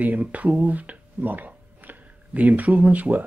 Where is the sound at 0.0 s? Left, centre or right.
Right.